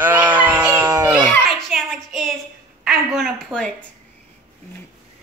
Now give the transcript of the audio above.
My challenge is I'm gonna put.